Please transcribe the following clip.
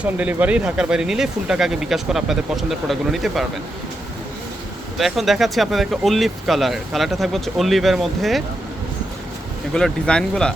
On delivery, ঢাকার বাইরে নিলে ফুল টাকা আগে বিকাশ করে আপনাদের পছন্দের প্রোডাক্টগুলো নিতে পারবেন। তো এখন দেখাচ্ছি আপনাদেরকে অলিভ কালার, কালারটা থাকবে হচ্ছে অলিভের মধ্যে। এগুলোর ডিজাইনগুলো।